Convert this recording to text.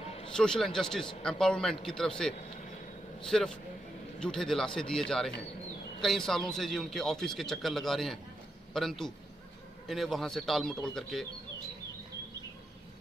Social and justice empowerment की तरफ से सिर्फ झूठे दिलासे दिए जा रहे हैं। कई सालों से जी उनके ऑफिस के चक्कर लगा रहे हैं, परंतु इन्हें वहाँ से टाल मटोल करके।